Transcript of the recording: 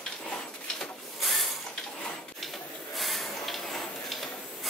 (no speech)